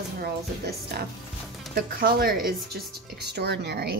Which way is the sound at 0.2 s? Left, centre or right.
Right.